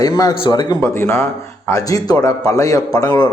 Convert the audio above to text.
Climax வரைக்கும் பார்த்தீங்கன்னா அஜித்தோட பழைய படங்களோட.